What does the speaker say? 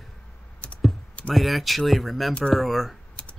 Might actually remember or